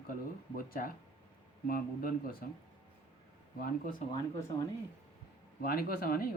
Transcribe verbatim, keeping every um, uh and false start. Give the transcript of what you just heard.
ముక్కలు బొచ్చ మా బుడ్డోని కోసం, వాని కోసం వాని కోసం అని వాని కోసం అని.